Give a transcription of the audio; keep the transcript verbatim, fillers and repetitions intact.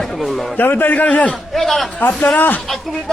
জাভেদ ভাই, এদিকে আসেন। আপনারা।